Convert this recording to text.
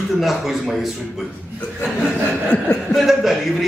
Ты нахуй из моей судьбы. Ну и так далее. Евреи.